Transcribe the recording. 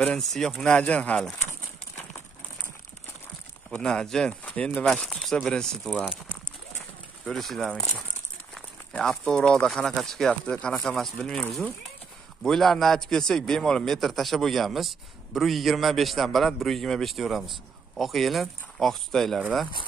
Birinchisiga xunajin hali. Xunajin. Endi mana shu tug'sa birinchisi tug'adi. Ko'rishinglar mumkin. Avtourog'da qanaqa chiqyapti, qanaqa emas bilmaymiz-u. Bo'ylarini aytib ketsak, bemalol metr tashlab bo'lganmiz. 1.25 dan baland, 1.25 deyveramiz. Oq yelin, oq tutaylardan.